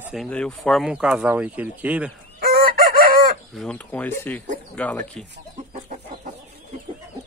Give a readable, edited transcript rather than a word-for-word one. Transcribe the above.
Ainda eu formo um casal aí que ele queira, junto com esse galo aqui.